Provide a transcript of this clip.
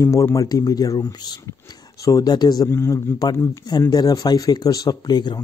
More multimedia rooms. So that is part, and there are 5 acres of playground.